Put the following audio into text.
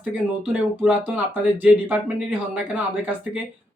থেকে নতুন এবং পুরাতন আপনাদের যে ডিপার্টমেন্টেরই হন না কেন, আমাদের কাছ থেকে।